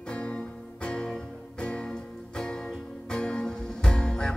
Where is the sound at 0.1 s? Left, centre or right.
Left.